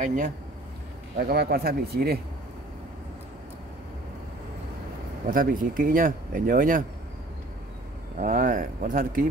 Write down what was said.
Anh nhé. Đây, các bác quan sát vị trí đi. Quan sát vị trí kỹ nhá, để nhớ nhá. Đấy, quan sát kỹ.